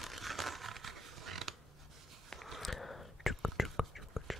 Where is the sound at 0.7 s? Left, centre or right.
Right.